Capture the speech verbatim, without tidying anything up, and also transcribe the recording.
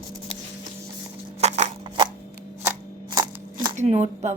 একটু নোট পাবো।